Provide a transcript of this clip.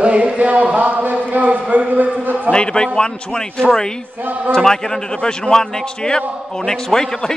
Need to beat 123 to make it into Division 1 next year, or next week at least.